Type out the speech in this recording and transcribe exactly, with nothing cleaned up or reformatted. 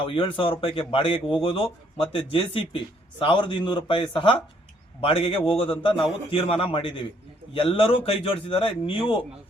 ನಾವು ಏಳು ಸಾವಿರ ರೂಪಾಯಿಗೆ ಬಾಡಿಗೆಗೆ ಹೋಗೋದು ಮತ್ತು J C B ಸಾವಿರದ ಇನ್ನೂರು ರೂಪಾಯಿ ಸಹ ಬಾಡಿಗೆಗೆ ಹೋಗೋದಂತ ನಾವು ತೀರ್ಮಾನ ಮಾಡಿದ್ದೀವಿ. ಎಲ್ಲರೂ ಕೈ ಜೋಡಿಸಿದ್ದಾರೆ. ನೀವು.